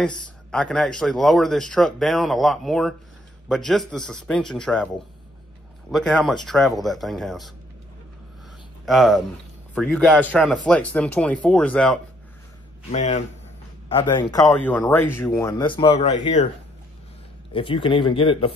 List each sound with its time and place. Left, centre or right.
0.0 s speech: centre
8.8 s speech: centre
12.9 s speech: left
17.5 s speech: centre